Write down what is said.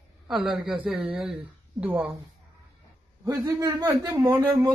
আল্লাহর কাছে এই দোয়া। পৃথিবীর মধ্যে মনের।